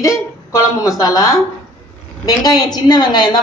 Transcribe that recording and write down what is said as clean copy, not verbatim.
இது குழம்பு மசாலா. வெங்காயம் சின்ன வெங்காயம் தான்.